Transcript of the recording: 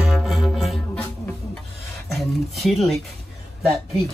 And Tiddalik, that big